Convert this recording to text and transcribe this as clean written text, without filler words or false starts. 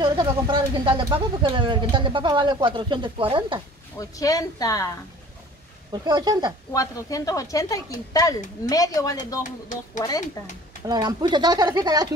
Ahorita para comprar el quintal de papa, porque el quintal de papa vale 440. 80. ¿Por qué 80? 480 el quintal, medio vale 240. La gran pucha, está que ya.